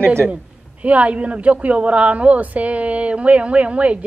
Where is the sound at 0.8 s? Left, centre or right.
Right.